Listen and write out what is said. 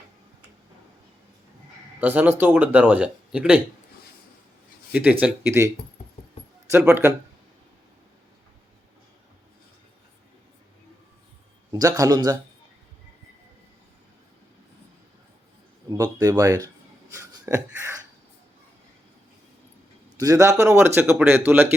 तसा नसतो उघडत दरवाजा. इकडे, इथे चल, इथे चल पटकन. जा खालून जा. बघते बाहेर. तुझे दाखव ना वरचे कपडे तुला.